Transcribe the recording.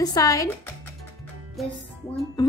The side. This one?